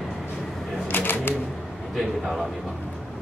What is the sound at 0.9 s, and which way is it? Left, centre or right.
Typewriter, left.